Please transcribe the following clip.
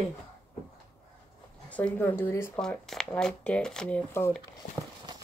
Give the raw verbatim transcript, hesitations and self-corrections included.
So you're gonna do this part like that and then fold it.